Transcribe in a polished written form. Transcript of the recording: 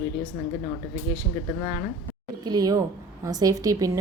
Videos നിങ്ങൾക്ക് notification കിട്ടുന്നതാണ്. ഈർക്കിലിയോ safety പിന്നോ.